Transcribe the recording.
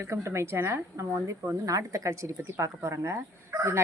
Welcome to my channel. நம்ம வந்து இப்போ வந்து நாட்டு தக்காளி செடி பற்றி பார்க்க போகிறோங்க. இது.